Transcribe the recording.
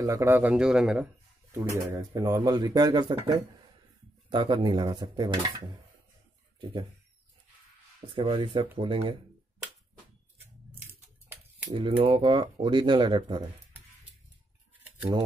लकड़ा कमज़ोर है मेरा, टूट जाएगा। इस पर नॉर्मल रिपेयर कर सकते हैं, ताकत नहीं लगा सकते भाई इसमें, ठीक है। इसके बाद इसे आप खोलेंगे। ये लेनोवो का ओरिजिनल एडेप्टर है, नो।